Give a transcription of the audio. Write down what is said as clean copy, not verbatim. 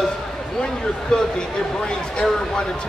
When you're cooking, it brings everyone into